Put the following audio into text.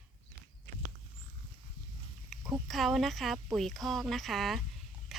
คลุกเคล้านะคะ ปุ๋ยคอกนะคะ